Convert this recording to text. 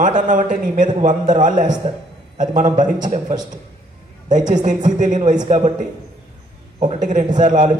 మాట అన్నావంటే నీ మీదకు 100 రాళ్ళు వేస్తారు. అది మనం భరించలేం. ఫస్ట్ దయచేసి తెలిసి తెలియని వయసు కాబట్టి ఒకటికి 2 సార్లు ఆలోచించి.